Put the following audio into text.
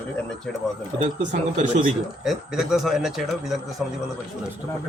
NHAയുടെ ഭാഗത്തുണ്ട്. വിദഗ്ധ സംഘം പരിശോധിക്കും. വിദഗ്ധ NHAയുടെ വിദഗ്ധ സമിതി വന്ന് പരിശോധിക്കും.